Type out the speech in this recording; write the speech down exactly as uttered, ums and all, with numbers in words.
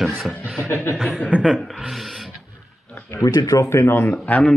So. We did drop in on Anne.